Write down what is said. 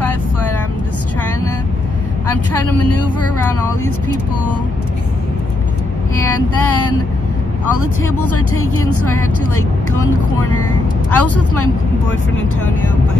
5 foot. I'm trying to maneuver around all these people. And then all the tables are taken, so I had to like go in the corner. I was with my boyfriend Antonio, but